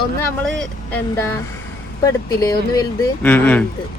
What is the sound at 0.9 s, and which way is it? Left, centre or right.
Speech, centre.